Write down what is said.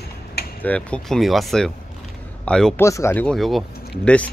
네, 부품이 왔어요. 아, 요 버스가 아니고 요거.